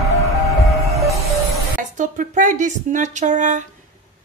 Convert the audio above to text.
To prepare this natural